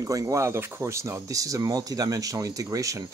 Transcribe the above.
Going wild, of course not. This is a multidimensional integration.